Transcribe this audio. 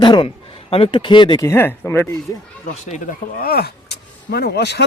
অসাধারণ। আমি একটু খেয়ে দেখি। হ্যাঁ, তোমরা এই যে রসটা, এটা দেখো, আহ মানে অসাধারণ।